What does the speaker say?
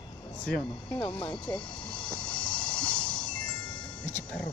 ¿Sí o no? No manches. Eche perro.